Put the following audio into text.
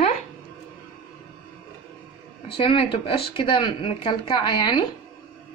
عشان ما تبقاش كده مكلكعة يعني.